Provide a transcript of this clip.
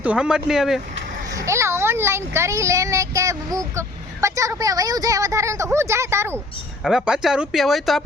તું સમજ નહીં હવે. એલા, ઓનલાઈન કરી લેને કેબ બુક. 50 રૂપિયા વયું જાય વધારે તો હું જાય તારું? હવે 50 રૂપિયા હોય તો.